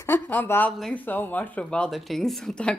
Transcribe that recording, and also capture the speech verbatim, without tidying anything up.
I'm babbling so much about other things sometimes.